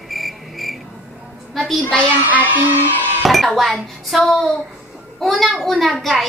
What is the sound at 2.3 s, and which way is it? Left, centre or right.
Child singing, right.